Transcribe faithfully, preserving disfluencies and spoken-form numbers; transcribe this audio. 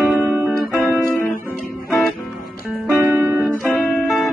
(no speech)